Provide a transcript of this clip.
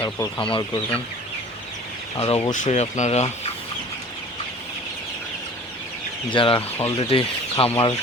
তারপর খামার করবেন। আর অবশ্যই আপনারা যারা অলরেডি খামার